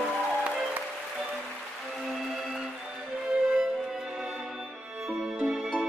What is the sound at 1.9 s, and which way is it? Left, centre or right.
Music, centre.